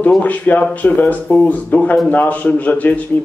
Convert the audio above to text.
Duch świadczy wespół z duchem naszym, że dziećmi